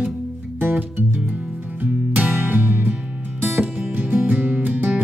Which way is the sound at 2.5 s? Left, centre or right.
Right.